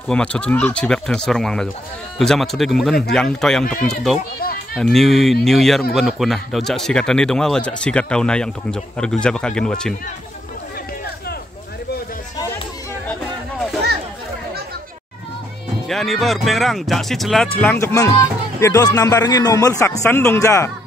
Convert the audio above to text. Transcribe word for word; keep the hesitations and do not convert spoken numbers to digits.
Ko machochun do chibak transfer wang na jok. Gilja machode gumgen yang to yang tok jok do. New New Year nguba nokona daw ja sigatani donga wa ja sigatauna yang tok jok ar gilja bakagen wachin. Ya ni bar pengrang ja si chla chlang jokmang ye dos number ngi normal saksan dongja.